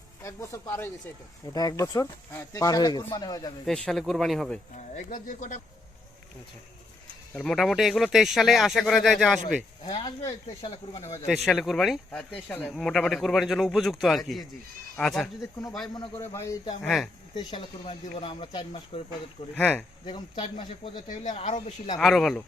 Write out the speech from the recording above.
এক বছর পার হয়ে গেছে এটা। এটা এক বছর পার হয়ে হ্যাঁ, 23 সালে গেছে। কুরবানি হয়ে যাবে। 23 সালে কুরবানি হবে। হ্যাঁ, এগুলো যে কটা। আচ্ছা, তাহলে মোটামুটি এগুলো 23 সালে আশা করা যায় যে আসবে। হ্যাঁ, আসবে, 23 সালে কুরবানি হয়ে যাবে। 23 সালে কুরবানি। হ্যাঁ, 23 সালে। মোটামুটি কুরবানির জন্য উপযুক্ত আর কি। জি। আচ্ছা। আবার যদি কোনো ভাই মনে করে ভাই এটা আমরা 23 সালে কুরবানি দিব না, আমরা 4 মাস করে প্রজেক্ট করি। যেরকম 4 মাসের প্রজেক্ট হলে আরো বেশি লাভ। আরো ভালো।